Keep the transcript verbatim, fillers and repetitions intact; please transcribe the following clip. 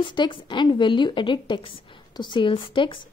Tax and value added tax, तो sales tax.